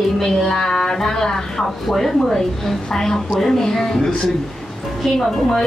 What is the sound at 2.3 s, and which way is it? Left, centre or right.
A woman's voice, centre.